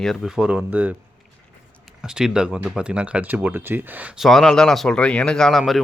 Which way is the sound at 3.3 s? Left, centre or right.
Right.